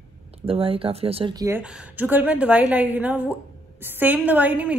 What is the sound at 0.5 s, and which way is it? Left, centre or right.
A woman's voice, right.